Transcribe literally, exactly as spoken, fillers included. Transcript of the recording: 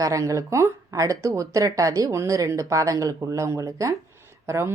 காரங்களுக்கும் அடுத்து உத்திரட்டாதி ஒன்று ரெண்டு பாதங்களுக்கு உள்ளவங்களுக்கு ரொம்ப.